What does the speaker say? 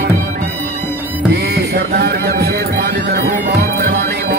जी सरदार जमशेद खान की तरफों बहुत मेहरबानी।